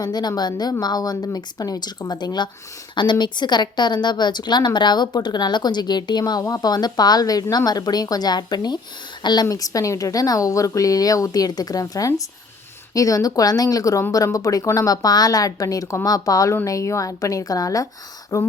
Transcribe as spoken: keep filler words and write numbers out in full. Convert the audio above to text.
வந்து நம்ம வந்து மாவு வந்து மிக்ஸ் பண்ணி வச்சுருக்கோம் பார்த்தீங்களா? அந்த மிக்ஸு கரெக்டாக இருந்தால் வச்சுக்கலாம். நம்ம ரவை போட்டிருக்கனால கொஞ்சம் கெட்டியமாகவும், அப்போ வந்து பால் வேணும்னா மறுபடியும் கொஞ்சம் ஆட் பண்ணி நல்லா மிக்ஸ் பண்ணி விட்டுட்டு நான் ஒவ்வொரு குழியிலையாக ஊற்றி எடுத்துக்கிறேன் ஃப்ரெண்ட்ஸ். இது வந்து குழந்தைங்களுக்கு ரொம்ப ரொம்ப பிடிக்கும். நம்ம பால் ஆட் பண்ணியிருக்கோமா, பாலும் நெய்யும் ஆட் பண்ணியிருக்கனால ரொம்ப.